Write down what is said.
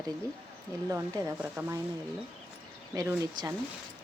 ఇది ఎల్లో అంటే అది ఒక రకమైన ఎల్లో, మెరూన్ ఇచ్చాను.